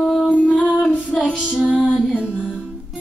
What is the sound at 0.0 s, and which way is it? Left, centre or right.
Music, centre.